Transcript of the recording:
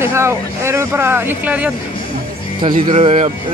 Þá erum við bara líklegir í öllu. Það hlýtur að vera.